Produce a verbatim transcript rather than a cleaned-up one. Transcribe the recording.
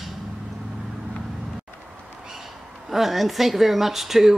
Uh, and thank you very much to